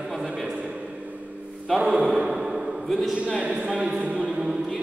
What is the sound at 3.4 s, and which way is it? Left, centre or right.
Speech, right.